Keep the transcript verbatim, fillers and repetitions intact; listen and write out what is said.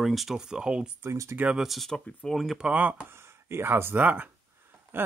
Stuff that holds things together to stop it falling apart. It has that.